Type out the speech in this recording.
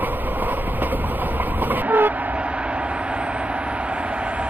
(no speech)